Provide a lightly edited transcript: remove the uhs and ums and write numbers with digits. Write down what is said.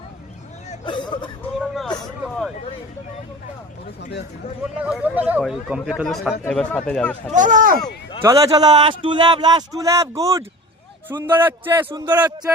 Complete হলো সাত, এবার সাথে যাবে, সাথে। চলো চলো, last two lap, last two lap, good. সুন্দর হচ্ছে, সুন্দর হচ্ছে।